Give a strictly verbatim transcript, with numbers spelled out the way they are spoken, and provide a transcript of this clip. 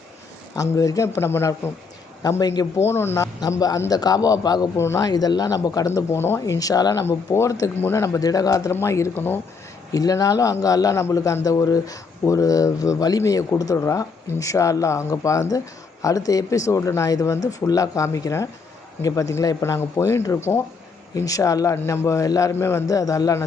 அங்கே வரைக்கும் இப்போ நம்ம நடக்கணும். நம்ம இங்கே போகணுன்னா, நம்ம அந்த காபாவை பார்க்க போகணுன்னா இதெல்லாம் நம்ம கடந்து போகணும். இன்ஷா அல்லாஹ் நம்ம போகிறதுக்கு முன்னே நம்ம திடகாத்திரமாக இருக்கணும். இல்லைனாலும் அங்கே அல்லாஹ் நம்மளுக்கு அந்த ஒரு ஒரு வலிமையை கொடுத்துட்றான். இன்ஷா அல்லாஹ் அங்கே பார்த்து அடுத்த எபிசோடில் நான் இது வந்து ஃபுல்லாக காமிக்கிறேன். இங்கே பார்த்தீங்களா, இப்போ நாங்கள் போயின்ட்டுருக்கோம். இன்ஷா அல்லாஹ் நம்ம எல்லாருமே வந்து அது அல்லாஹ்.